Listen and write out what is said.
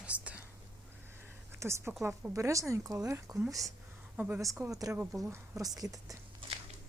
Просто хтось поклав обережненько, але комусь обов'язково треба було розкидати.